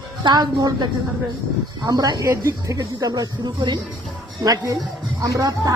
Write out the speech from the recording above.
তাজমহল দেখতে পারবেন। আমরা এদিক থেকে যদি আমরা শুরু করি নাকি আমরা।